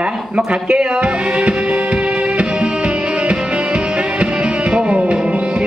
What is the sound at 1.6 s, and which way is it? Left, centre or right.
Music, right.